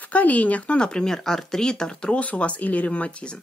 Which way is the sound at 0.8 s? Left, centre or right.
Centre.